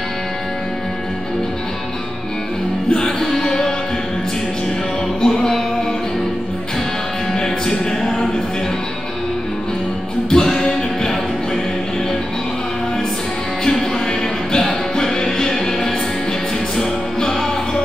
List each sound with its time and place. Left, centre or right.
2.9 s music: left
5.2 s music: centre
7.3 s music: centre
10.3 s music: centre
13.7 s music: centre